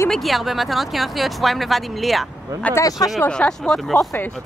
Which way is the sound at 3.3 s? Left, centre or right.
Centre.